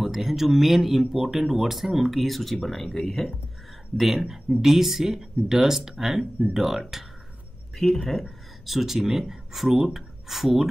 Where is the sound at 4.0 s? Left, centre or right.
Centre.